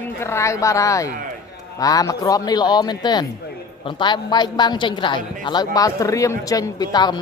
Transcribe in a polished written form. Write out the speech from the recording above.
ក្រៅបាត់ហើយ។ បាទ មកគ្រាប់នេះល្អមែនទែន ប៉ុន្តែបែកបាំងចេញក្រៅ។ ឥឡូវបាល់ត្រៀមចេញពីតាកំ